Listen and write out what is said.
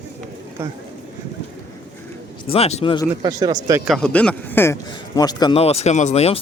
Так. Знаєш, мене вже не перший раз питає, яка година. Може, така нова схема знайомств.